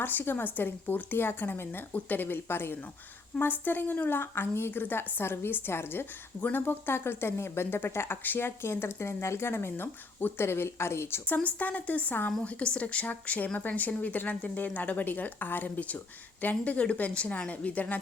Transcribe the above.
വാർഷിക മസ്റ്ററിംഗ് പൂർത്തിയാക്കണമെന്ന് ഉത്തരവിൽ പറയുന്നു. മസ്റ്ററിംഗിനുള്ള അംഗീകൃത സർവീസ് ചാർജ് ഗുണഭോക്താക്കൾ തന്നെ ബന്ധപ്പെട്ട അക്ഷയ കേന്ദ്രത്തിന് നൽകണമെന്നും ഉത്തരവിൽ അറിയിച്ചു. സംസ്ഥാനത്ത് സാമൂഹിക സുരക്ഷാ ക്ഷേമ പെൻഷൻ വിതരണത്തിന്റെ നടപടികൾ ആരംഭിച്ചു. 2 ഗഡു പെൻഷനാണ് വിതരണ.